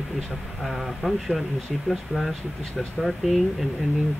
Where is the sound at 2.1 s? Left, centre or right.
Right.